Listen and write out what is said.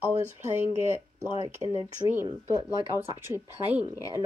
I was playing it like in a dream, but like I was actually playing it and